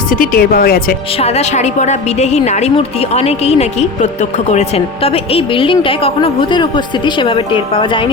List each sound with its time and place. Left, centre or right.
0.1 s speech: left
1.2 s a woman's voice: left